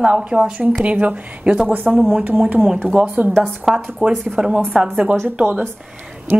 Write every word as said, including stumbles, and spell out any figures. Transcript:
Que eu acho incrível e eu tô gostando muito, muito, muito. Gosto das quatro cores que foram lançadas, eu gosto de todas.